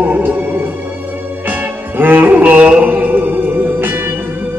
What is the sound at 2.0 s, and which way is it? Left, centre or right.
Music, right.